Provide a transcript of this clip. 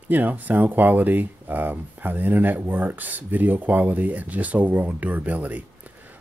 You know, sound quality, how the internet works, video quality, and just overall durability.